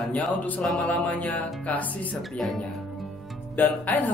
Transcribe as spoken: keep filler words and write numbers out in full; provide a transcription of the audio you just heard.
Untuk selama-lamanya kasih setianya. Dan Ein.